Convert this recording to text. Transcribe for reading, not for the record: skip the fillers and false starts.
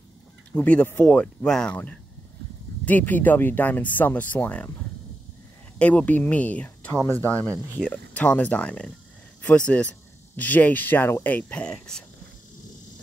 Will be the fourth round. DPW Diamond SummerSlam. It will be me, Thomas Diamond here, Thomas Diamond, versus J Shadow Apex.